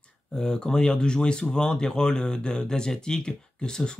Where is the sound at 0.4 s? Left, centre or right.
Centre.